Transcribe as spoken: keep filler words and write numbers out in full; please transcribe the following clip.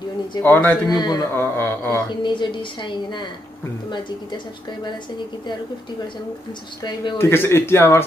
নিজে। অ নাই, তুমি বনোৱা। অ অ অ সেইখিনি যদি চাই না, তোমাৰ যিকেইটা ছাবস্ক্ৰাইবাৰ আছে সেইকেইটা আৰু ফিফটি পাৰ্চেণ্ট আনছাবস্ক্ৰাইবে। ঠিক আছে, এতিয়া আমাৰ।